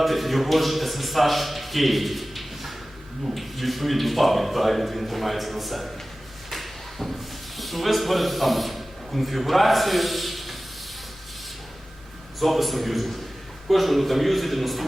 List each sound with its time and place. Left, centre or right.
0.0 s a man's voice: centre
12.4 s speech: centre